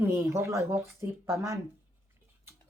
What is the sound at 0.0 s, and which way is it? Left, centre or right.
A woman's voice, centre.